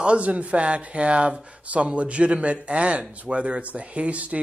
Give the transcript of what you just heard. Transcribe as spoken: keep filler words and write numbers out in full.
Does in fact have some legitimate ends, whether it's the hasty